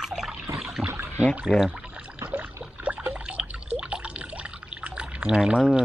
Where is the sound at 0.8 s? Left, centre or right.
Right.